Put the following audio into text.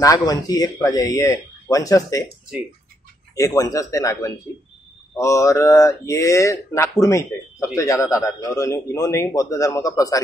नागवंशी एक प्रजा, ये वंशज थे जी, एक वंशज थे नागवंशी, और ये नागपुर में ही थे सबसे ज्यादा तादाद में, और इन्होंने ही बौद्ध धर्म का प्रसार।